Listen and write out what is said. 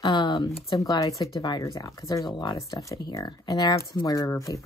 So I'm glad I took dividers out because there's a lot of stuff in here. And I have some Mooi River paper.